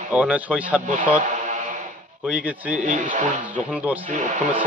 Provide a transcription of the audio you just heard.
ওখানে 6-7 বছর হয়ে গেছে এই স্কুল যখন ধরছি, ওখানে।